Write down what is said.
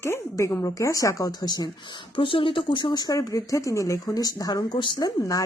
বেগম রোকেয়া সাখাওয়াত হোসেন। প্রচলিত কুসংস্কারের বিরুদ্ধে তিনি লেখনী ধারণ করছিলেন।